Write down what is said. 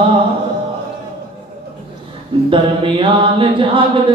درمیان چ اڳ دے